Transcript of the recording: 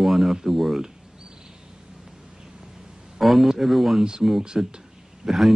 Of the world. Almost everyone smokes it behind.